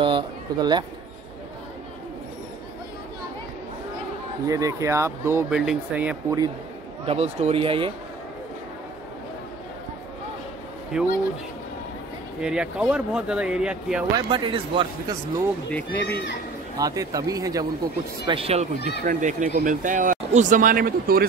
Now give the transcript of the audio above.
To the left. ये देखिए आप, दो बिल्डिंग्स हैं, ये पूरी डबल स्टोरी है। ये huge area cover, बहुत ज़्यादा एरिया किया हुआ है, but it is worth because लोग देखने भी आते तभी हैं जब उनको कुछ स्पेशल, कुछ डिफरेंट देखने को मिलता है। और उस ज़माने में तो टूरिज्म।